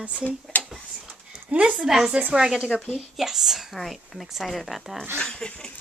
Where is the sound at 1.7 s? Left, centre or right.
Centre.